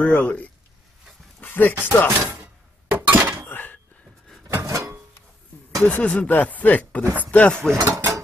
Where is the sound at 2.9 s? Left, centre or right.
Right.